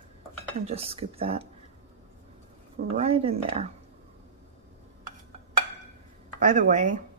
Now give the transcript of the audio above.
And just scoop that right in there. By the way,